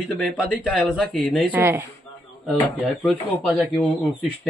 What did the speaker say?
Também para deitar elas aqui, não é isso? É. Elas aqui. Aí por isso que eu vou fazer aqui um sistema.